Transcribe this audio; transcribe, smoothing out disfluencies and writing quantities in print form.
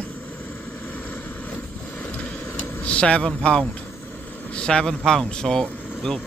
£7. £7. So we'll